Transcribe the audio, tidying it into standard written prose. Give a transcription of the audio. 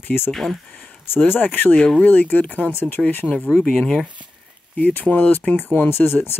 Piece of one. So there's actually a really good concentration of ruby in here. Each one of those pink ones is it.